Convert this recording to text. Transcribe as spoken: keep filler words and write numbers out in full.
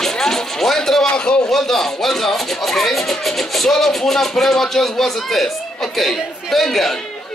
Buen trabajo, well done, well done. Ok. Solo fue una prueba, just was a test. Ok, vengan.